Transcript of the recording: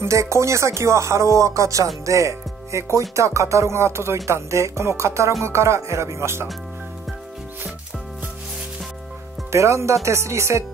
で、購入先はハロー赤ちゃんで、こういったカタログが届いたんで、このカタログから選びました。ベランダ手すりセッ